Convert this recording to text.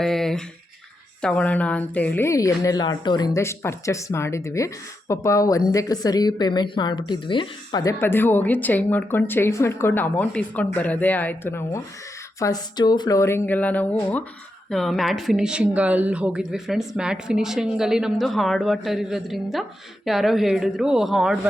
ತಗೊಳ್ಳೋಣ ಅಂತೇಳಿ NL ಆಟೋರಿಂದ ಇಷ್ಟು ಪರ್ಚೇಸ್ ಮಾಡಿದ್ವಿ. ಪಾಪ ಒಂದೇ ಸರಿ ಪೇಮೆಂಟ್ ಮಾಡಿಬಿಟ್ಟಿದ್ವಿ. ಪದೇ ಪದೇ ಹೋಗಿ ಚೇಂಜ್ ಮಾಡ್ಕೊಂಡು ಚೇಂಜ್ ಮಾಡ್ಕೊಂಡು ಅಮೌಂಟ್ ಇಸ್ಕೊಂಡು ಬರೋದೇ ಆಯಿತು. ನಾವು ಫಸ್ಟು ಫ್ಲೋರಿಂಗೆಲ್ಲ ನಾವು ಮ್ಯಾಟ್ ಫಿನಿಶಿಂಗಲ್ಲಿ ಹೋಗಿದ್ವಿ ಫ್ರೆಂಡ್ಸ್. ಮ್ಯಾಟ್ ಫಿನಿಶಿಂಗಲ್ಲಿ ನಮ್ಮದು ಹಾರ್ಡ್ ವಾಟರ್ ಇರೋದ್ರಿಂದ ಯಾರೋ ಹೇಳಿದ್ರು ಹಾರ್ಡ್.